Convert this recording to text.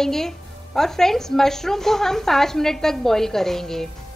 और friends, mushroom को हम 5 मिनट तक बॉईल करेंगे।